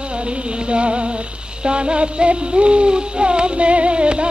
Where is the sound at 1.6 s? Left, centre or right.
Right.